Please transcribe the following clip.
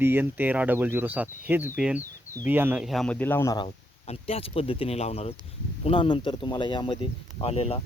DN 13007 हेच बियाणं ह्यामध्ये लावणार आहोत आणि त्याच पद्धतीने लावणार आहोत. पुन्हा नंतर तुम्हाला यामध्ये आलेला.